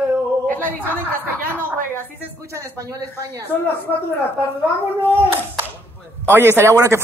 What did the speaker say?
Es la edición en castellano, güey. Así se escucha en español España. Son las 4 de la tarde, ¡vámonos! Oye, estaría bueno que